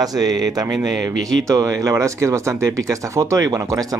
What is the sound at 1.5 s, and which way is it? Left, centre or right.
Speech, right.